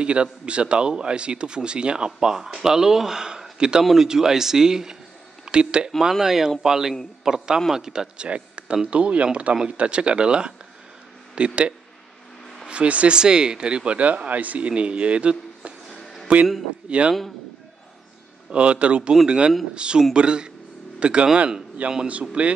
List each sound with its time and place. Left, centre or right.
0.0 s speech: right
3.8 s speech: centre; by 5.9 s right
6.1 s speech: centre
8.3 s a sound: right
8.9 s speech: right
13.1 s speech: right
13.9 s a man's voice: right
15.9 s a sound: centre
16.9 s speech: right
18.5 s speech: right